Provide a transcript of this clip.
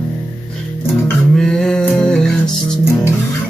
You missed me.